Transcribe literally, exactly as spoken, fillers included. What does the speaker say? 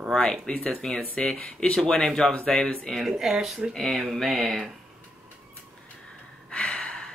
Right. At least that's being said. It's your boy named Jarvis Davis and, and Ashley. And man.